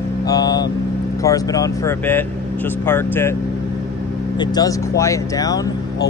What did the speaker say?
Car's been on for a bit, just parked it. It does quiet down a